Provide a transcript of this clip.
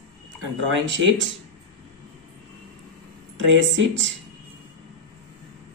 And drawing sheet, trace it.